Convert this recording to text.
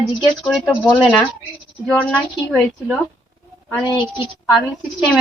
জিজ্ঞেস করি তো বলে না যে ওর না কি হয়েছিল, মানে কি পাগলি সিস্টেম।